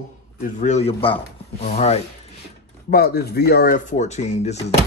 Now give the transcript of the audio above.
Is really about. All right, about this VRF 14. This is the